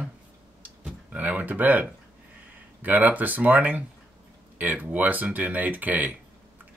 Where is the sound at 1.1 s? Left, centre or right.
Right.